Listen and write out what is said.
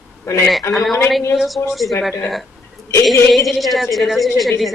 মানে আমি অনেক নিউজ পড়ছি, বাট এই যে এই জিনিসটা আছে, এটা হচ্ছে।